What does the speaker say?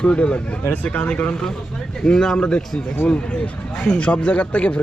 লাগবে। এটা হচ্ছে কানি করেন তো। না, আমরা দেখছি ফুল সব জায়গার থেকে।